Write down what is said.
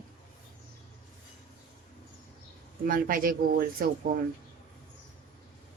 तुम्हाला पाहिजे गोल, चौकोन.